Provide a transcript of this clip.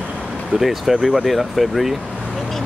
Today is February, what date? February?